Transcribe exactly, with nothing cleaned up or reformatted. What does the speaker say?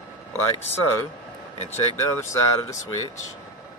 Like so. And check the other side of the switch.